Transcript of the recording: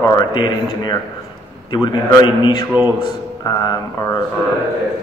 Or a data engineer. They would have been very niche roles, or